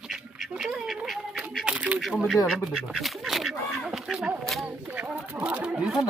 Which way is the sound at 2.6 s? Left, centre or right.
Centre.